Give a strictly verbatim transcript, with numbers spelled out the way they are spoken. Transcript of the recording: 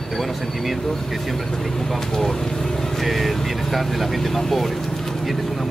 De buenos sentimientos que siempre se preocupan por el bienestar de la gente más pobre. Y esta es una